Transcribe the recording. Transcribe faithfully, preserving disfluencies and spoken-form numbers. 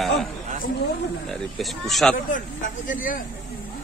Dari bis pusat.